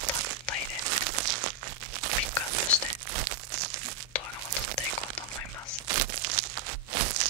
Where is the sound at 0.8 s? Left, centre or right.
Right.